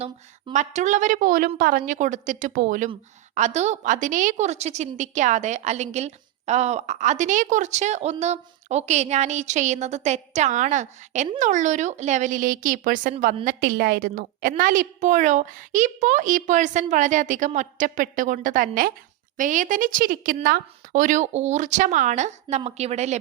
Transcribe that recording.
മറ്റുള്ളവർ പോലും പറഞ്ഞു കൊടുത്തിട്ട് പോലും അതിനെക്കുറിച്ച് ചിന്തിക്കാതെ, അല്ലെങ്കിൽ അതിനെക്കുറിച്ച് ഒന്ന് ഓക്കെ ഞാൻ ഈ ചെയ്യുന്നത് തെറ്റാണ് എന്നുള്ളൊരു ലെവലിലേക്ക് ഈ പേഴ്സൺ വന്നിട്ടില്ലായിരുന്നു. എന്നാൽ ഇപ്പോഴോ, ഇപ്പോൾ ഈ പേഴ്സൺ വളരെയധികം ഒറ്റപ്പെട്ടുകൊണ്ട് തന്നെ വേദനിച്ചിരിക്കുന്ന ഒരു ഊർജമാണ് നമുക്കിവിടെ.